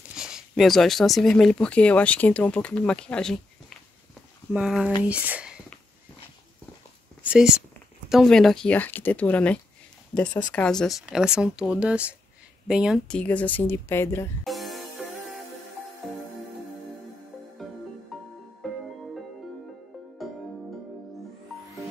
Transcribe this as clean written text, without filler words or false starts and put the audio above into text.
Meus olhos estão assim vermelhos porque eu acho que entrou um pouquinho de maquiagem. Mas vocês estão vendo aqui a arquitetura, né? Dessas casas. Elas são todas bem antigas, assim, de pedra.